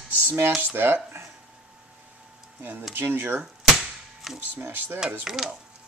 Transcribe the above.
Smash that. And the ginger, we'll smash that as well.